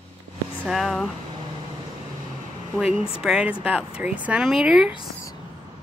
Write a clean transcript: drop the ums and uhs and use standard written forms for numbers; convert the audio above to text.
So, wing spread is about 3 centimeters.